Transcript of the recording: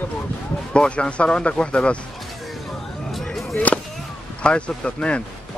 بوش، يعني صار عندك وحدة بس. هاي 6 2.